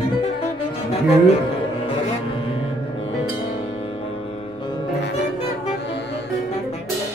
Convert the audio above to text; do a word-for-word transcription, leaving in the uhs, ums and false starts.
Goodbye.